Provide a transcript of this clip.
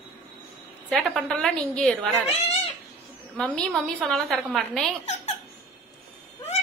சேட்டை பண்றல, நீ இங்கே இரு, வராத. மம்மி மம்மி சொன்னாலும் திறக்க மாட்டேனே.